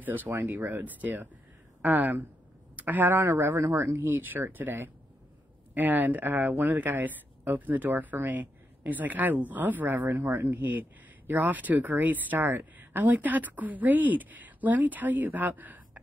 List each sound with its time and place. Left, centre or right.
0.0 s speech: right
3.2 s speech: right